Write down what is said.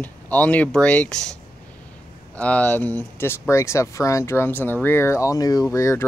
All new brakes, disc brakes up front, drums in the rear, all new rear